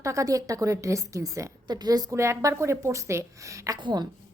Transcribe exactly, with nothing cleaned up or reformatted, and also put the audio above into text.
টাকা দিয়ে একটা করে ড্রেস কিনছে, তো ড্রেসগুলো একবার করে পরছে। এখন।